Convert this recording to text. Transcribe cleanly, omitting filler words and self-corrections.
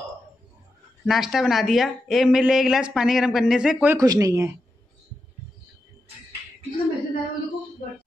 नाश्ता बना दिया। एक मेरे लिए एक गिलास पानी गर्म करने से कोई खुश नहीं है। कितना मैसेज आया वो देखो।